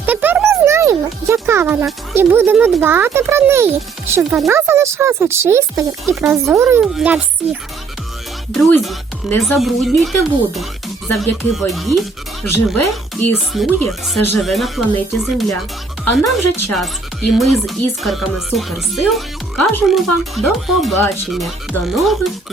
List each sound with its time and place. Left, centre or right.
0.0 s a sound: centre
4.1 s speech: centre
12.5 s speech: left
13.1 s speech: centre